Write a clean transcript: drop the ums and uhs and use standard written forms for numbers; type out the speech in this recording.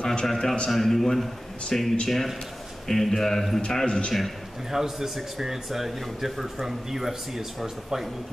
Contract out, sign a new one, staying the champ, and retire as a champ. And how's this experience, differed from the UFC as far as the fight week?